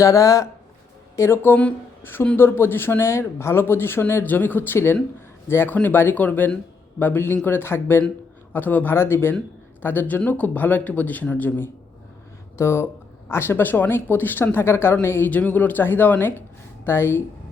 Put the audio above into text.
যারা এরকম সুন্দর পজিশনের, ভালো পজিশনের জমি খুঁজছিলেন যে এখনই বাড়ি করবেন বা বিল্ডিং করে থাকবেন অথবা ভাড়া দিবেন, তাদের জন্য খুব ভালো একটি পজিশনের জমি। তো আশেপাশে অনেক প্রতিষ্ঠান থাকার কারণে এই জমিগুলোর চাহিদা অনেক, তাই।